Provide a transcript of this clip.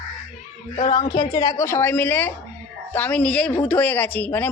তো রং খেলছে দেখো সবাই মিলে। তো আমি নিজেই ভূত হয়ে গেছি, মানে।